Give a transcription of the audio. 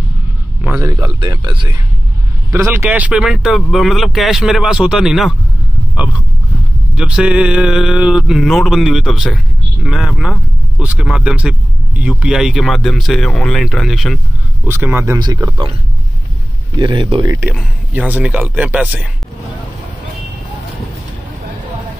वहाँ से निकालते हैं पैसे। दरअसल कैश पेमेंट मतलब कैश मेरे पास होता नहीं ना अब, जब से नोटबंदी हुई तब से मैं अपना उसके माध्यम से, यूपीआई के माध्यम से, ऑनलाइन ट्रांजैक्शन उसके माध्यम से ही करता हूँ। ये रहे दो एटीएम, यहाँ से निकालते हैं पैसे।